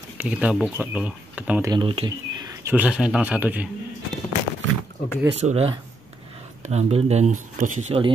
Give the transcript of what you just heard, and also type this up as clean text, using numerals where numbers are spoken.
Oke, kita buka dulu, kita matikan dulu cuy. Susah saya tangan satu cuy. Oke guys, sudah terambil dan posisi oli.